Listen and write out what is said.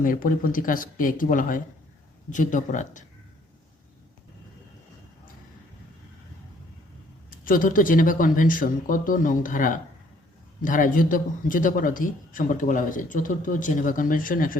পরিপন্থী কাজকে কি বলা হয়? যুদ্ধাপরাধ। চতুর্থ জেনেভা কনভেনশন কত নং ধারায় যুদ্ধাপরাধী সম্পর্কে বলা হয়েছে? চতুর্থ জেনেভা কনভেনশন 100।